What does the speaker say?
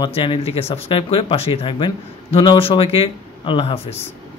চ্যানেলটিকে সাবস্ক্রাইব করে পাশেই থাকবেন। ধন্যবাদ সবাইকে, আল্লাহ হাফেজ।